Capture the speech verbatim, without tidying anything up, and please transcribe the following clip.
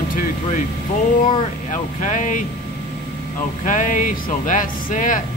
Two, three, four. Okay. Okay, so that's set.